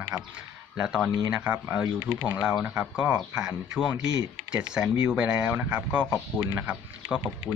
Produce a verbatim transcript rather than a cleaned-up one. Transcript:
นะครับ และตอนนี้นะครับเอ่อ YouTube ของเรานะครับ ก็ผ่านช่วงที่ เจ็ดแสน วิวไปแล้วนะครับ ก็ขอบคุณนะครับ ก็ขอบคุณ